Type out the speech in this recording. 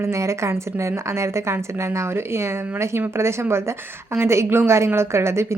നേരത്തെ കാണിച്ചിട്ടുണ്ടായിരുന്ന ആ ഒരു നമ്മുടെ ഹിമപ്രദേശം പോലത്തെ അങ്ങനത്തെ ഇഗ്ലൂവും കാര്യങ്ങളൊക്കെ ഉള്ളത്.